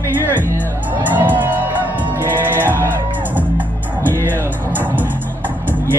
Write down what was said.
Me hear it. Yeah. Yeah.